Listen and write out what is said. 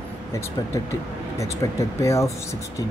Expected payoff 60.